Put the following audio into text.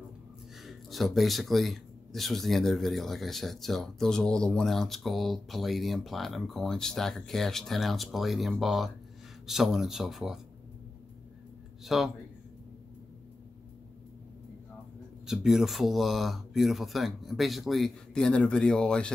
So basically, this was the end of the video, like I said. So those are all the 1 ounce gold, palladium, platinum coins, stack of cash, 10 ounce palladium bar, so on and so forth. So it's a beautiful, beautiful thing. And basically, the end of the video, all I said.